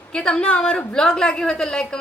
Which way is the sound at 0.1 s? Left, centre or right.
Centre.